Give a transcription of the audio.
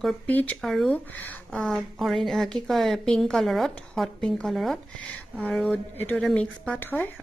Piece আৰু orange, কি কয়, পিংক কালাৰত, হট পিংক কালাৰত। আৰু এইটো এটা মিক্স পাট হয়।